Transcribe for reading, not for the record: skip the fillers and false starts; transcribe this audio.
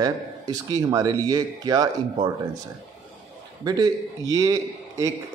इसकी हमारे लिए क्या इम्पोर्टेंस है? बेटे, ये एक